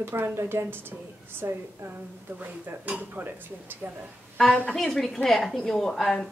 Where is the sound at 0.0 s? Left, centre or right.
Right.